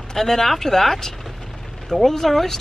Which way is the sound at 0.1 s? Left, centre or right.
Centre.